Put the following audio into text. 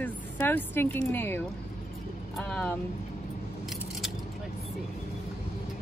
This is so stinking new. Let's see.